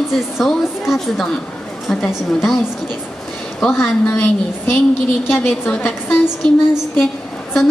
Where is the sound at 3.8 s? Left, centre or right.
Left.